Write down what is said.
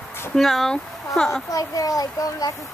No. Huh. It's like they're like going back and